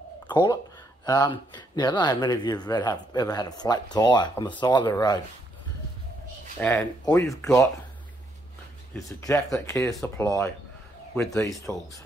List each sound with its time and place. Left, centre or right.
0.3 s speech: centre
6.6 s speech: centre
8.9 s speech: centre